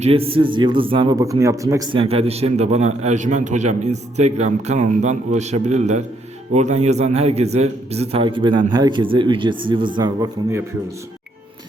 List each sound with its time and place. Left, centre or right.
0.0 s a man's voice: right